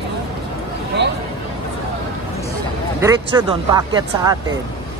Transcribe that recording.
Diretso doon, paakyat sa atin.